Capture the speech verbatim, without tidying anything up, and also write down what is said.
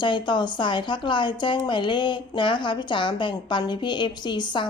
ใจต่อสายทักไลน์แจ้งหมายเลขนะคะพี่จ๋าแบ่งปันให้พี่ FC สาม